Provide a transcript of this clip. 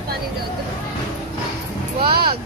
Wag.